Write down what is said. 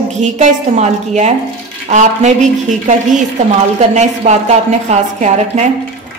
घी का इस्तेमाल किया है, आपने भी घी का ही इस्तेमाल करना है, इस बात का आपने ख़ास ख्याल रखना है।